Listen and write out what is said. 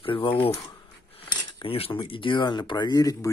Распредвалов. Конечно, мы идеально проверить бы.